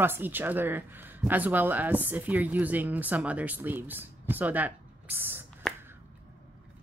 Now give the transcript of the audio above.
Each other, as well as if you're using some other sleeves. So that's